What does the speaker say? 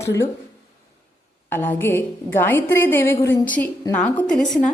అలాగే గాయత్రీదేవి గురించి నాకు తెలిసిన